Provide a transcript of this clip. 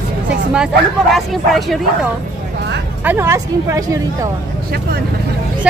6 months. Ano po ang asking price nyo rito? Anong asking price nyo rito? Siya po.